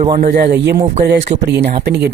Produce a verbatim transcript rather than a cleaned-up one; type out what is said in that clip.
Bond हो जाएगा, ये मूव करेगा इसके ऊपर, ये यहाँ पे निगेटिव।